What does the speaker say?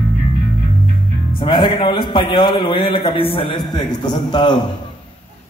Se me hace que no habla español el güey de la camisa celeste que está sentado.